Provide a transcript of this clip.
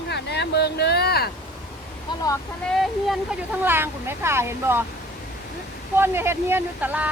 ค่ะแน่เมืองเด้อ ขลอกทะเลเฮียนเขาอยู่ทางล่างคุณไหมค่ะเห็นบ่ คนเนี่ยเฮ็ดเฮียนอยู่ตลา